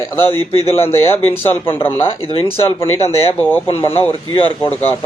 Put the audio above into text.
அதாவது இப்போ இதில் அந்த ஆப் இன்ஸ்டால் பண்ணுறோம்னா, இதில் இன்ஸ்டால் பண்ணிவிட்டு அந்த ஆப்பை ஓப்பன் பண்ணால் ஒரு QR கோடு காட்டும்.